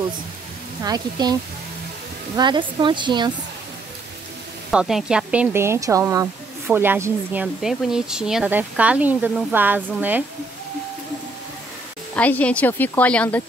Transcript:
Aqui tem várias plantinhas. Ó, tem aqui a pendente, ó, uma folhagenzinha bem bonitinha. Ela deve ficar linda no vaso, né? Ai, gente, eu fico olhando aqui.